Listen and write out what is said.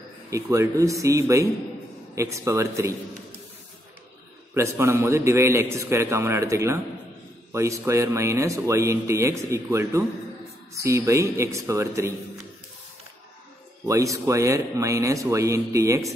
Equal to c by x power 3. Plus பண்ணும்போது divide X square common எடுத்துக்கலாம். Y square minus y into x equal to c by x power 3. Y square minus y into x.